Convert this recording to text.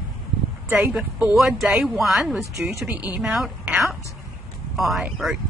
Day before day one was due to be emailed out, I wrote